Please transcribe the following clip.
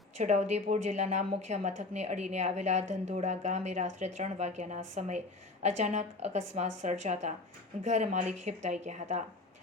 છોટાઉદેપુર જિલ્લાના મુખ્ય મથકને અડીને આવેલા ધંધોડા ગામે રાત્રે 3 વાગ્યાના સમયે અચાનક અકસ્માત સર્જાતા ઘર માલિક હિપતાઈ ગયા હતા.